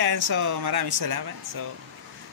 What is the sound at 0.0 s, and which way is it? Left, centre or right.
Speech, right.